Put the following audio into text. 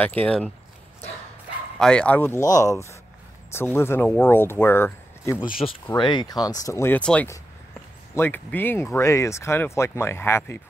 Back in. I would love to live in a world where it was just gray constantly. It's like being gray is kind of like my happy